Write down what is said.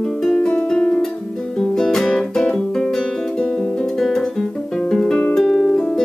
(no speech)